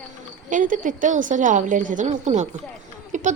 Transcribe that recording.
എന്നിട്ട് പിറ്റേ ദിവസം രാവിലെ എണീച്ചിട്ട് നമുക്ക് നോക്കാം. ഇപ്പോൾ.